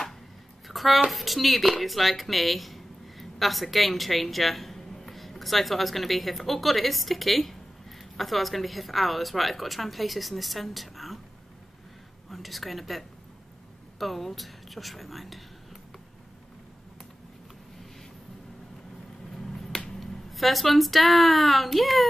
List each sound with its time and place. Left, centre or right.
0.7 s a sound: centre
1.1 s a woman's voice: centre
12.3 s a woman's voice: centre
19.3 s finger snapping: centre
19.9 s speech: centre